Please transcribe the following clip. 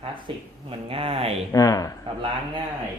คลาสสิกมันง่าย อ่า กับล้างง่าย